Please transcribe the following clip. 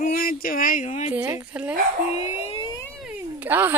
ঘুমাচ্ছে ভাই, ঘুমাচ্ছে। দেখ তাহলে।